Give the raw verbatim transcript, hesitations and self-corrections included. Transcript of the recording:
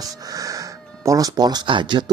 Polos-polos aja tuh.